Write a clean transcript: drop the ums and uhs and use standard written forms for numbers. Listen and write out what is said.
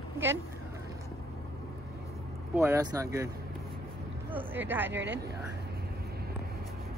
Good? Boy, that's not good. Oh, you're dehydrated. Yeah.